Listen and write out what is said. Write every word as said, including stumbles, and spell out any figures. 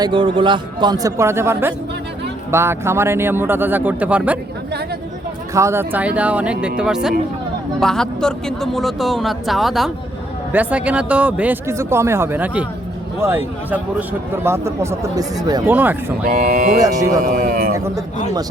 এই গরুগুলা কনসেপ্ট করাতে পারবেন বা খামারে নিয়ে মোটা তাজা করতে পারবেন। খাওয়া দাওয়ার চাহিদা অনেক দেখতে পাচ্ছেন। বাহাত্তর কিন্তু মূলত ওনার চাওয়া দাম, বেচা কেনা তো বেশ কিছু কমে হবে নাকি? ভাই, এসব গরু সত্তর বাহাত্তর পঁচাত্তর বেশি ভাই। কোনো এক সময়, কোনো এক বিগত এখন থেকে তিন মাস।